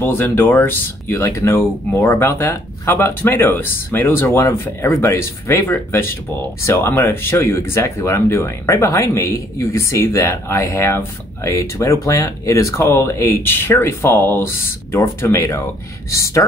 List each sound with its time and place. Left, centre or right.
0.0 s speech: left